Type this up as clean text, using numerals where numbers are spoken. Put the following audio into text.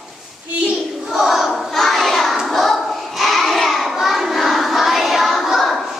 Hip, hop, haja, hop, erre van a haja, hop.